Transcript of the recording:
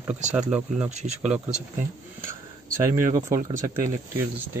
के साथ lock lock शीशे को लॉक कर सकते हैं, साइड मिरर को फोल्ड कर सकते हैं, इलेक्ट्रिक।